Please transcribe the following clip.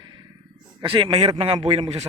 Kasi mahirap na nga ang buhay ng magsasaka.